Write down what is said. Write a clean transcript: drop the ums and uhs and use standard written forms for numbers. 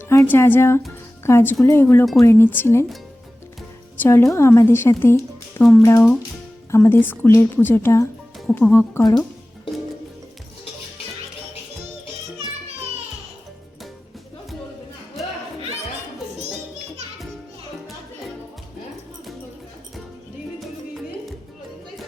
আর যা যা কাজগুলো এগুলো করে নিচ্ছিলেন। চলো আমাদের সাথে তোমরাও আমাদের স্কুলের পুজোটা উপভোগ করো।